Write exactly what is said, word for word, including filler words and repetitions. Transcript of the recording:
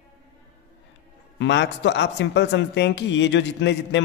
Marks तो आप simple समझते हैं कि ये जो जितने जितने।